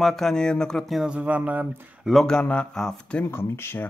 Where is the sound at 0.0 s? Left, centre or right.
Centre.